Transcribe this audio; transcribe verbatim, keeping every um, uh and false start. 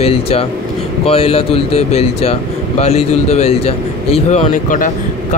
বেলচা, কয়লা তুলতে বেলচা, বালি তুলতে বেলচা, এইভাবে অনেক কটা।